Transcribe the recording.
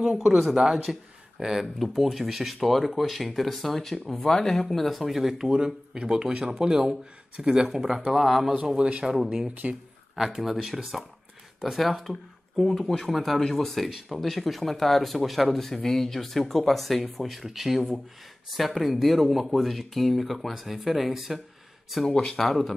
Uma curiosidade, do ponto de vista histórico, eu achei interessante. Vale a recomendação de leitura, Os Botões de Napoleão. Se quiser comprar pela Amazon, vou deixar o link aqui na descrição. Tá certo? Conto com os comentários de vocês. Então deixa aqui os comentários se gostaram desse vídeo, se o que eu passei foi instrutivo, se aprenderam alguma coisa de química com essa referência, se não gostaram também.